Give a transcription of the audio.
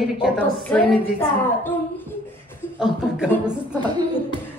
Америке, я там со своими детьми.